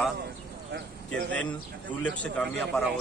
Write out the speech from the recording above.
Και δεν δούλεψε καμία παραγωγή.